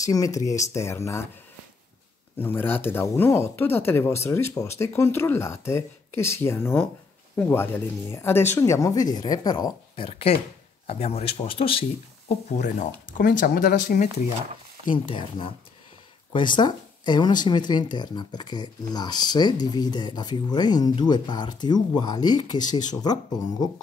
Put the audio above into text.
Simmetria esterna. Numerate da 1 a 8, date le vostre risposte e controllate che siano uguali alle mie. Adesso andiamo a vedere però perché abbiamo risposto sì oppure no. Cominciamo dalla simmetria interna. Questa è una simmetria interna perché l'asse divide la figura in due parti uguali che se sovrappongo